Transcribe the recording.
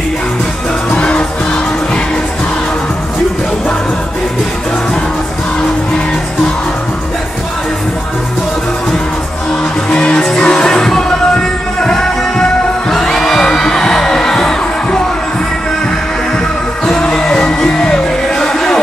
You know I love it. That's why this one's for the. Is there water in the house? Water's in the house. Oh yeah.